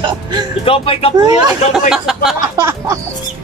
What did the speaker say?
Ikaw pa'y kapuyan, ikaw pa'y.